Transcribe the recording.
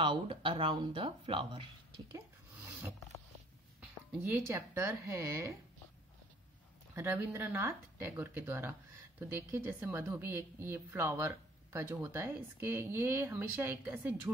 Cloud around the flower. ठीक है, ये चैप्टर है रविंद्रनाथ टैगोर के द्वारा। तो देखिए जैसे मधुबी एक ये फ्लावर का जो होता है, इसके ये हमेशा एक ऐसे झुंड।